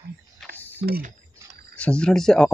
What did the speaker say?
Sanskrit से।